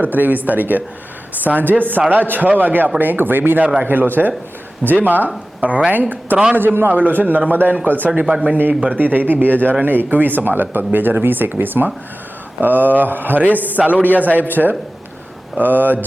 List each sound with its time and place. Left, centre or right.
0.0 s speech: right